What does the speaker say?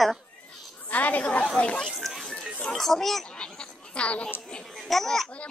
Para di ko kapoy. Sabi yan. Dali na.